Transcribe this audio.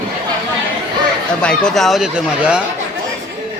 बायकोचा आवाज येतोय माझ्या.